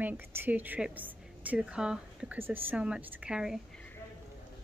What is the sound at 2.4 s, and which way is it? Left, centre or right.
Speech, right.